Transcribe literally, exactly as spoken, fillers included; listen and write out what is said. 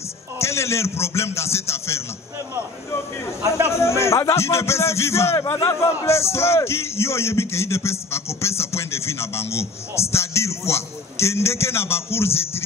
Quel est leur problème dans cette affaire-là? U D P S viva! Soki yo oyebi ke U D P S bakopesa point de vue na bango, c'est-à-dire quoi? Kendeke na bacours.